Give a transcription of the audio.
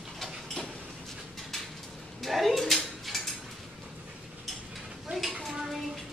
Ready? Wait for me.